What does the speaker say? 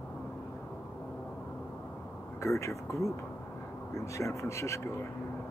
The Gurdjieff Group in San Francisco.